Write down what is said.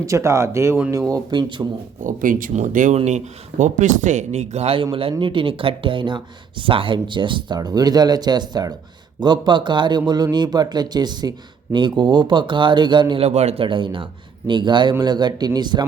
ఒప్పించుట దేవుణ్ణి ఒప్పించుము, ఒప్పించుము. దేవుణ్ణి ఒప్పిస్తే నీ గాయములన్నిటిని కట్టి ఆయన సహాయం చేస్తాడు, విడుదల చేస్తాడు. గొప్ప కార్యములు నీ పట్ల చేసి నీకు ఉపకారిగా నిలబడతాడు ఆయన. నీ గాయములు కట్టి నీ శ్రమ.